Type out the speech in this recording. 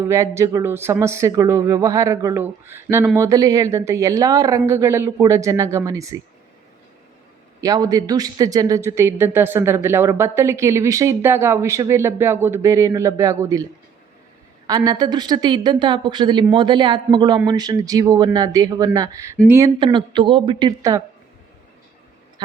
ವ್ಯಾಜ್ಯಗಳು, ಸಮಸ್ಯೆಗಳು, ವ್ಯವಹಾರಗಳು, ನಾನು ಮೊದಲೇ ಹೇಳಿದಂಥ ಎಲ್ಲ ರಂಗಗಳಲ್ಲೂ ಕೂಡ ಜನ ಗಮನಿಸಿ. ಯಾವುದೇ ದೂಷಿತ ಜನರ ಜೊತೆ ಇದ್ದಂತಹ ಸಂದರ್ಭದಲ್ಲಿ ಅವರ ಬತ್ತಳಿಕೆಯಲ್ಲಿ ವಿಷ ಇದ್ದಾಗ ಆ ವಿಷವೇ ಲಭ್ಯ ಆಗೋದು, ಬೇರೆ ಏನು ಲಭ್ಯ ಆಗೋದಿಲ್ಲ. ಆ ನತದೃಷ್ಟತೆ ಇದ್ದಂತಹ ಪಕ್ಷದಲ್ಲಿ ಮೊದಲೇ ಆತ್ಮಗಳು ಆ ಮನುಷ್ಯನ ಜೀವವನ್ನು, ದೇಹವನ್ನು ನಿಯಂತ್ರಣಕ್ಕೆ ತಗೋಬಿಟ್ಟಿರ್ತಾವೆ.